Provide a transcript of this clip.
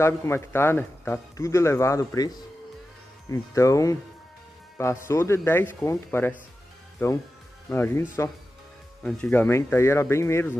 Sabe como é que tá, né? Tá tudo elevado o preço. Então, passou de 10 conto, parece. Então, imagine só. Antigamente aí era bem menos, né?